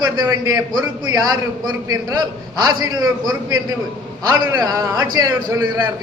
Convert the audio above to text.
வேண்டிய பொறுப்பு யார் பொறுப்பு என்றால் ஆசிரியர்கள் பொறுப்பு என்று ஆளுநர் ஆட்சியாளர் சொல்லுகிறார்கள்.